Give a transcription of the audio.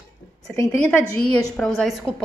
Você tem 30 dias para usar esse cupom.